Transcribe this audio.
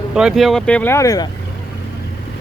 รอยเที่ยวก็เต็มแล้วนี่แหละ